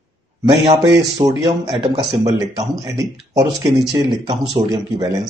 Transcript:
मैं यहाँ पे सोडियम एटम का सिंबल लिखता हूं Na और उसके नीचे लिखता हूं सोडियम की वैलेंस।